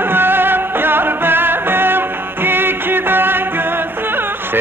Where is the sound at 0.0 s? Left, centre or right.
Right.